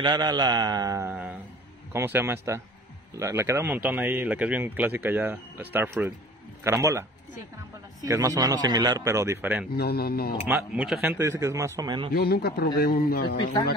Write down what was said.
Similar a la... ¿Cómo se llama esta? La que da un montón ahí, la que es bien clásica ya, la Starfruit. Carambola. Sí, carambola. Que es más o menos similar, pero diferente. No, no, no. Mucha gente dice que es más o menos. Yo nunca probé una.